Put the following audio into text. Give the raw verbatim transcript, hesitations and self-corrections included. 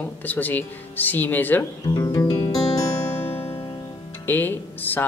त्यसपछि C major, A.